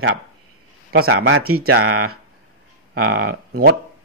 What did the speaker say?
ครับ ก็สามารถที่จะ งด